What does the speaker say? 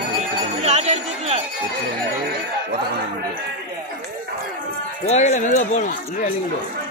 8 வந்து ஓட்டப்பந்தயம் முடியும். கோயில மெதுவாக போகணும், நிறைய அள்ளி கொண்டு.